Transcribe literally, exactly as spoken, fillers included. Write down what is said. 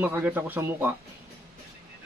Makagat ako sa muka.